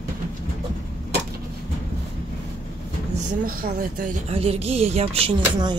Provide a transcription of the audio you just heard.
Замахала эта аллергия, я вообще не знаю.